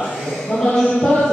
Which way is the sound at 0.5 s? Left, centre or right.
Left.